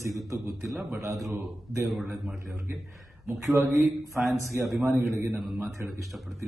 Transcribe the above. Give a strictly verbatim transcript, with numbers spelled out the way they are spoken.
ಸಿಗುತ್ತೋ ಗೊತ್ತಿಲ್ಲ, ಬಟ್ ಆದರೂ ದೇವ್ರು ಒಳ್ಳೇದು ಮಾಡಲಿ ಅವ್ರಿಗೆ. ಮುಖ್ಯವಾಗಿ ಫ್ಯಾನ್ಸ್ಗೆ, ಅಭಿಮಾನಿಗಳಿಗೆ ನಾನು ಒಂದು ಮಾತು ಹೇಳಕ್ಕೆ ಇಷ್ಟಪಡ್ತೀನಿ.